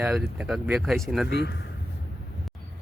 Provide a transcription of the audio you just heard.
આવી રીતના કાંઈક દેખાય છે નદી.